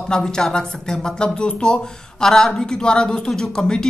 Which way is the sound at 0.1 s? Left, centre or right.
Centre.